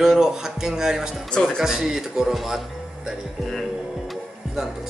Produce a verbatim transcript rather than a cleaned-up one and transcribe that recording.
ろいろ発見がありました。そうですね。難しいところもあったり、こう、普段と。